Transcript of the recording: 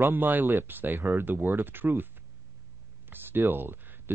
From my lips they heard the word of truth. Still